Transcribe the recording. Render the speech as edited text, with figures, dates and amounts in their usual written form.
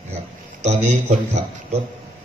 นะครับตอนนี้คนขับรถ